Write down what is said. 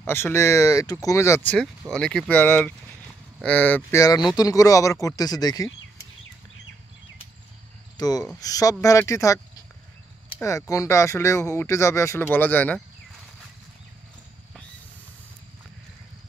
আসলে একটু কমে যাচ্ছে। অনেকে পেয়ারা নতুন করেও আবার করতেছে দেখি। তো সব ভ্যারাইটি থাক, হ্যাঁ, কোনটা আসলে উঠে যাবে আসলে বলা যায় না।